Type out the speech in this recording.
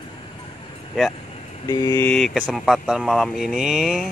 Ya, di kesempatan malam ini